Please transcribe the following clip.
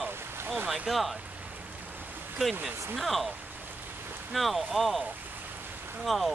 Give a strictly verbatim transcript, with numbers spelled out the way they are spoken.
Oh my god. Goodness, no. No, oh. Oh.